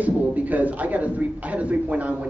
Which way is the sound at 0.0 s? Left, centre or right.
Right.